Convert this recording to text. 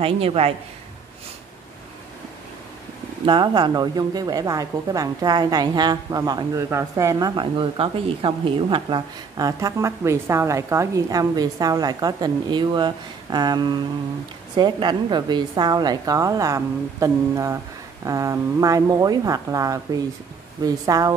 Thấy như vậy. Đó là nội dung cái quẻ bài của cái bạn trai này ha. Và mọi người vào xem á, mọi người có cái gì không hiểu hoặc là thắc mắc vì sao lại có duyên âm, vì sao lại có tình yêu sét đánh, rồi vì sao lại có là tình mai mối, hoặc là vì sao.